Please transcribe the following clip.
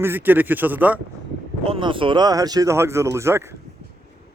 Temizlik gerekiyor çatıda. Ondan sonra her şey daha güzel olacak.